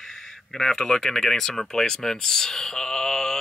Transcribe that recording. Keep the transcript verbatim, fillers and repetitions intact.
I'm gonna have to look into getting some replacements. Uh,